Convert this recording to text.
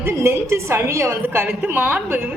நெஞ்சு சளியை வந்து கரைத்து மார்பு.